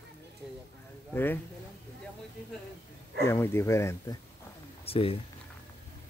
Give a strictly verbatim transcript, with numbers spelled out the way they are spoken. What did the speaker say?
¿Eh? Ya muy diferente. Ya muy diferente. Sí.